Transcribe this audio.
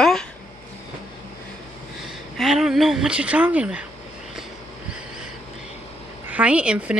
I don't know what you're talking about. Hi, Infinite.